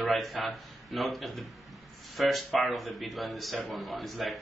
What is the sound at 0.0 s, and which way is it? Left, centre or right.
A man's voice, centre.